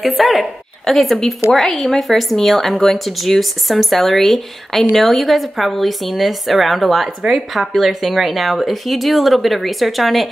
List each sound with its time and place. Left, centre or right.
0.0 s a woman's voice: centre